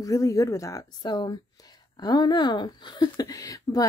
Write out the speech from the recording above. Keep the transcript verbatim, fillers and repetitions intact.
Really good with that. So I don't know. But